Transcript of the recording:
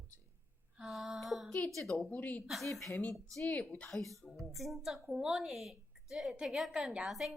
거지. 아, 토끼 있지, 너구리 있지, 뱀 있지, 뭐 다 있어. 진짜 공원이 되게 약간 야생.